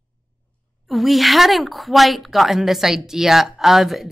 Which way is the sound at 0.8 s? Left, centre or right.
Centre.